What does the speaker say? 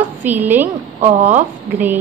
Feeling of great.